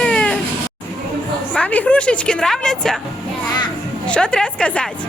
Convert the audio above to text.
Вам игрушечки нравляться? Да. Що треба сказати?